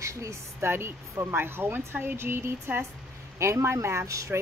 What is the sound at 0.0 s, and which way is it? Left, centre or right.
Speech, right.